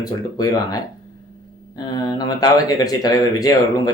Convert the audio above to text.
சொல்லிட்டு போயிடுவாங்க. நம்ம தவெக கட்சி தலைவர் விஜய் அவர்களும்.